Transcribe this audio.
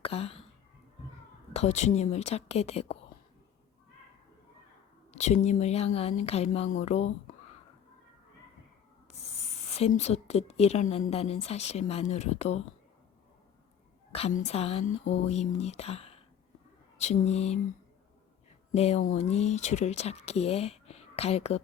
더 주님을 찾게 되고 주님을 향한 갈망으로 샘솟듯 일어난다는 사실만으로도 감사한 오후입니다. 주님, 내 영혼이 주를 찾기에 갈급.